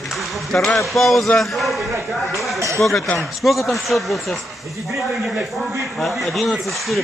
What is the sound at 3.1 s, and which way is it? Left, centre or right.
Speech, centre.